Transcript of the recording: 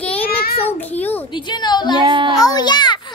Game, it's so cute. Did you know last Oh yeah.